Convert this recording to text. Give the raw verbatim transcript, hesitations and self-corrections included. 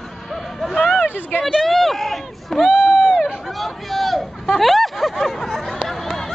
Oh, she's getting. Woo!